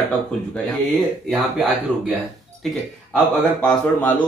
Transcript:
Laptop खुल चुका है, ये यहाँ पे आके रुक गया है, ठीक है। अब अगर पासवर्ड मालूम।